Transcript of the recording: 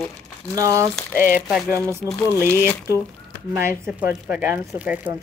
Nós pagamos no boleto, mas você pode pagar no seu cartão de